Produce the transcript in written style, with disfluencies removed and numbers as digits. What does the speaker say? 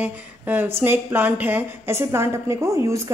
हैं, snake plant है, ऐसे प्लांट अपने को यूज़।